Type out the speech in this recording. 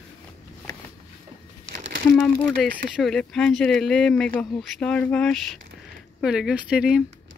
Hemen burada ise şöyle pencereli mega hoşlar var. Böyle göstereyim.